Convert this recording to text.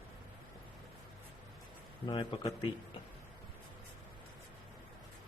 นอยปกติ